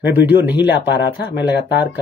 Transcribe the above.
मैं वीडियो नहीं ला पा रहा था। मैं लगातार।